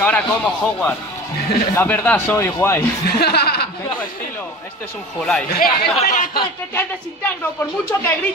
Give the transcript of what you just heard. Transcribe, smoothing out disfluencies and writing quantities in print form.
Ahora como Howard. La verdad soy guay. Tengo estilo, este es un Julai. Espérate, que te desintegro, por mucho que grites.